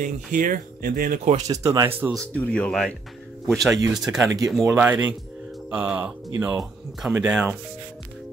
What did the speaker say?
Here, and then of course just a nice little studio light, which I use to kind of get more lighting, you know, coming down.